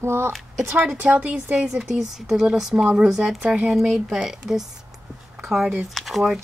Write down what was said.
Well, it's hard to tell these days if the little small rosettes are handmade, but this card is gorgeous.